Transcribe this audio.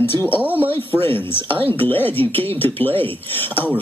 To all my friends, I'm glad you came to play. Our